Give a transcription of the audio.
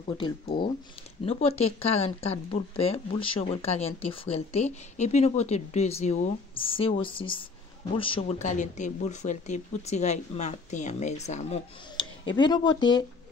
Pote l pou nou pote 44 boule pè, boule chaud, boule caliente, frelté, et puis nous pote 2 0 0 6 boule chaud, boule caliente, boule frelté pour tirer matin, mes amours. Et puis nous pote.